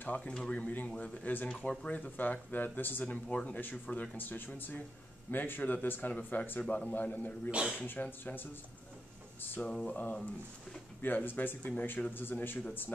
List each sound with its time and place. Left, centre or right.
0.0 s speech: left
3.3 s speech: centre
6.6 s a sound: centre
6.9 s speech: left
7.5 s speech: centre
7.8 s speech: left
9.6 s a sound: centre
11.0 s speech: left